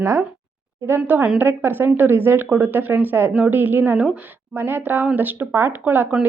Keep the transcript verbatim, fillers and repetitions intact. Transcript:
ಇದಂತೂ hundred percent result ಕೊಡುತ್ತೆ friends. ನೋಡಿ, ಇಲ್ಲಿ ನಾನು ಮನೆ ಹತ್ರ ಒಂದಷ್ಟು ಪಾಟ್ಗಳು ಹಾಕ್ಕೊಂಡು.